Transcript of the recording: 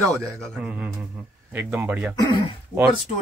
हो जाएगा गाड़ी में। एकदम बढ़िया। और।